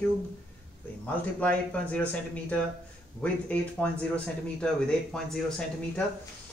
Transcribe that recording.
Cube. We multiply 8.0 centimeter with 8.0 centimeter with 8.0 centimeter.